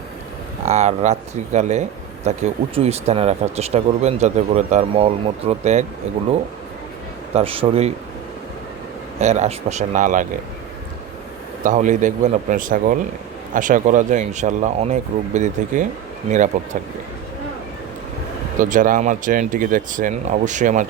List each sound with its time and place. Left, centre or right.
0.6 s speech: right
7.3 s speech: right
9.2 s speech: right
11.6 s speech: right
18.6 s speech: right